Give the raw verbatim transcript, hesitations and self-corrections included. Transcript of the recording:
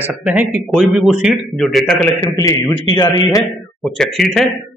सकते हैं कि कोई भी वो शीट जो डेटा कलेक्शन के लिए यूज की जा रही है वो चेक शीट है।